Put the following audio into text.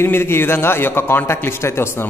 మీదకి ఈ విధంగా ఈ యొక్క కాంటాక్ట్ లిస్ట్ అయితే వస్తుంది.